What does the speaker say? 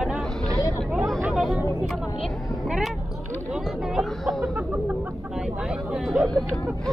Tara. Bye-bye.